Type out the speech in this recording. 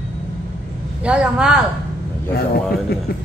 Vô chồng ơi. Vô chồng ơi nữa.